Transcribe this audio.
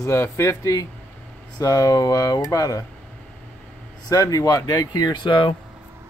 50, so we're about a 70 watt deck here. So.